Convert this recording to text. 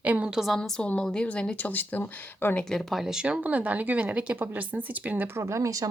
En muntazam nasıl olmalı diye üzerinde çalıştığım örnekleri paylaşıyorum. Bu nedenle güvenerek yapabilirsiniz. Hiçbirinde problem yaşamazsınız.